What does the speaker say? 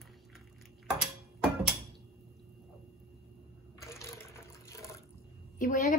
Y voy a